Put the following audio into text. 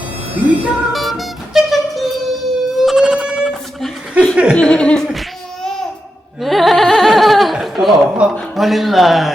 เขาบอกพ่อพ่อเล่นอะไร